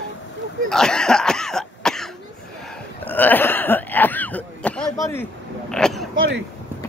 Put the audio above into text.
Hey, buddy. Buddy.